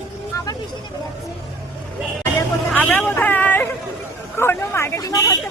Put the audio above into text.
আবার বৃষ্টি নেমে যাচ্ছে। আমরা বোধহয় আর কোনো মার্কেটিংও করতে।